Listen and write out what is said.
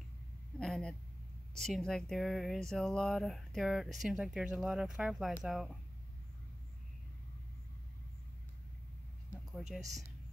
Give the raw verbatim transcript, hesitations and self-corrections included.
And it seems like there is a lot of, there seems like there's a lot of fireflies out. Isn't that gorgeous?